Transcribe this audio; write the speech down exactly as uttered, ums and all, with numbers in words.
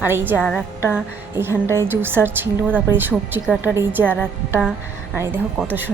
আর এই যে আর একটা এখানটায় জুসার ছিল, তারপরে সবজি কাটার এই যে আর একটা। আর এই দেখো কত।